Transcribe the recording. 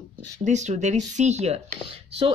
These two, there is C here. So